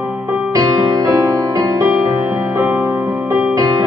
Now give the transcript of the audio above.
(no speech)